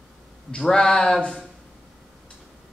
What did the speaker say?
Drive.